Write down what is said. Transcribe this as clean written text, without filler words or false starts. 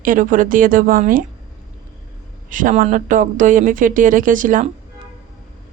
এর উপরে দিয়ে দেবো আমি সামান্য টক দই আমি ফেটিয়ে রেখেছিলাম।